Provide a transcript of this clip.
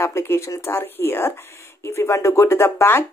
Applications are here. If you want to go to the back